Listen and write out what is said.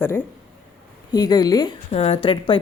ಈಗ ಇಲ್ಲಿ thread pipe.